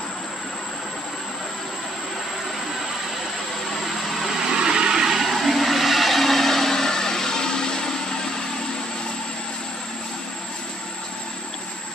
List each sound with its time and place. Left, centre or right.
3.8 s vehicle: centre
4.4 s vehicle: right
5.2 s a sound: centre; by 8.3 s left